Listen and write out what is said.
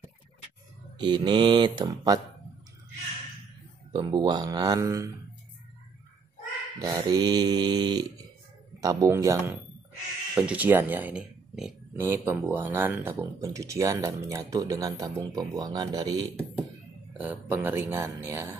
Ini tempat pembuangan dari tabung yang pencucian ya. Ini pembuangan tabung pencucian dan menyatu dengan tabung pembuangan dari pengeringan ya.